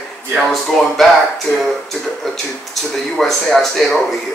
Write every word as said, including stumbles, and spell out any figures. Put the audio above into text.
Yeah. And I was going back to to to, to the U S A. I stayed over here.